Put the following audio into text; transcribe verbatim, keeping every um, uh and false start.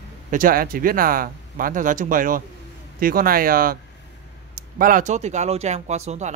Được chưa? Em chỉ biết là bán theo giá trưng bày thôi. Thì con này uh, bác nào chốt thì alo cho em qua số điện thoại.